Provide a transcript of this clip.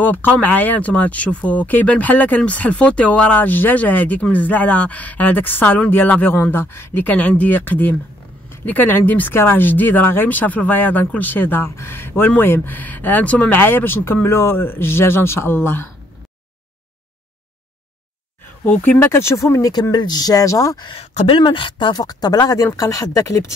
وبقاو معايا نتوما تشوفوا كيبان بحال كنمسح ال fauteuil، هو راه الزجاجة هذيك منزله على داك الصالون ديال la véranda اللي كان عندي قديم، اللي كان عندي مسكين راه جديد، راه غير مشى في الفيضان كلشي ضاع. والمهم أنتم معايا باش نكملوا الزجاجة ان شاء الله. وكما كتشوفوا مني كملت الزجاجة، قبل ما نحطها فوق الطبلة غادي نبقى نحط داك les.